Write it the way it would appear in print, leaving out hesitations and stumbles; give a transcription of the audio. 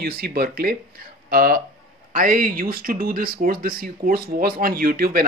UC Berkeley. I used to do this course. This course was on YouTube when